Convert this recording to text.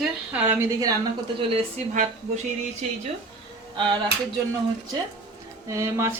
আর আমি দেখি রান্না করতে চলে এসেছি, ভাত বসিয়ে দিয়েছি এই যে। আর রাতের জন্য হচ্ছে মাছ।